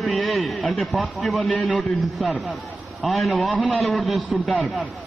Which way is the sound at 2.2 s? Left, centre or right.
Centre.